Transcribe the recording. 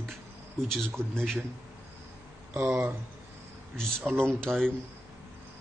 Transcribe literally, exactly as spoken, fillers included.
Which is coordination. Uh, it's a long time.